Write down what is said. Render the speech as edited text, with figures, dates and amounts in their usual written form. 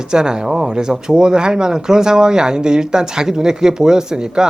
있잖아요. 그래서 조언을 할 만한 그런 상황이 아닌데 일단 자기 눈에 그게 보였으니까.